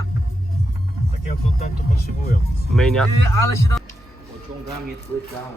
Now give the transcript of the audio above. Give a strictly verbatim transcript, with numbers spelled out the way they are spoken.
Takiego kontentu potrzebują. Myjnia. Ale się Pociąga mnie twój.